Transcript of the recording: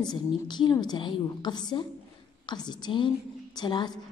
من كيلو متر، هي قفزة، قفزتين، ثلاث.